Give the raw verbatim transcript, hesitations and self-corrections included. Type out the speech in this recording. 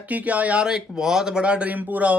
कि क्या यार एक बहुत बड़ा ड्रीम पूरा।